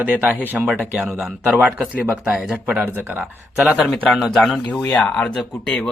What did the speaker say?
देत आहे 100% अनुदान. तर वाट कसली बघताय? झटपट अर्ज करा. चला तर मित्रांनो, जाणून घेऊया अर्ज कुठे व